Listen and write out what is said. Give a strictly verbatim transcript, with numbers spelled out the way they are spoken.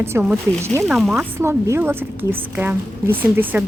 На цьому тижні на масло білоцерківське вісімдесят.